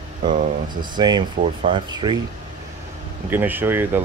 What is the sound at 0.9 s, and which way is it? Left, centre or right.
Speech, centre.